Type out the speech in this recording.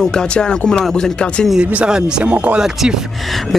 Quartier wana komona na bosani quartier nini, ebisaka musicien moko actif.